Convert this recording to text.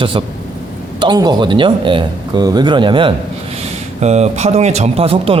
던 거거든요. 예, 왜 그러냐면 파동의 전파 속도는.